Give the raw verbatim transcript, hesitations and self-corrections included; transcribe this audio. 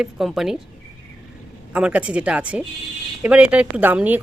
কোম্পানির আমার কাছে যেটা আছে। এবার এটা একটু দাম নিয়ে।